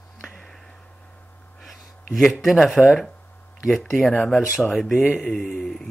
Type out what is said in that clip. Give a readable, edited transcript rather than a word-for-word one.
7 nəfər, 7 yəni əməl sahibi.